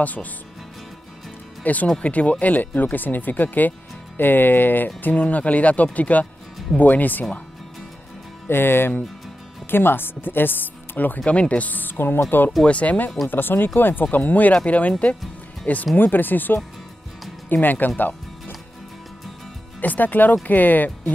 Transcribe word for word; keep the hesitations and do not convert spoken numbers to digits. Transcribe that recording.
Pasos. Es un objetivo L, lo que significa que eh, tiene una calidad óptica buenísima. Eh, ¿Qué más? Es, lógicamente, es con un motor U S M ultrasónico, enfoca muy rápidamente, es muy preciso y me ha encantado. Está claro que